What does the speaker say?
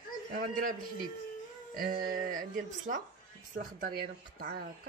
غنديرها بالحليب. عندي البصله، بصله خضر يعني مقطعه هكا.